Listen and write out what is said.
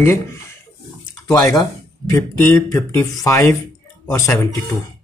तो आएगा 50, 55 और 72।